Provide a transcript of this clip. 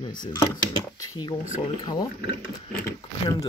This is a sort of teal sort of colour. Compare them to